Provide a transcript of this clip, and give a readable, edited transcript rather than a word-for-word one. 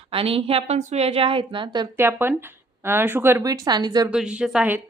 आणि ह्या पण सुया ज्या आहेत ना, तर त्या पण शुगर बीट्स आणि जरदोजीच्याच आहेत.